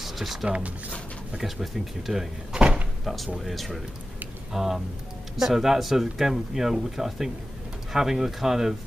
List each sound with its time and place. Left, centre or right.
0.0 s a sound: centre
0.5 s speech: right
1.4 s speech: centre
2.5 s door: right
3.3 s speech: centre
4.5 s speech: centre